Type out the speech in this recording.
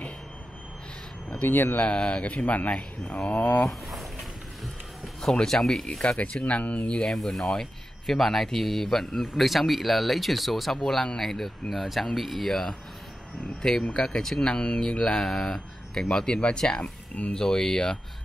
Tuy nhiên là cái phiên bản này nó không được trang bị các cái chức năng như em vừa nói. Phiên bản này thì vẫn được trang bị là lẫy chuyển số sau vô lăng này, được trang bị thêm các cái chức năng như là cảnh báo tiền va chạm, rồi.